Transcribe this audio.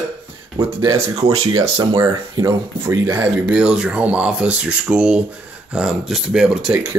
With the desk, of course, you got somewhere, you know, for you to have your bills, your home office, your school, just to be able to take care.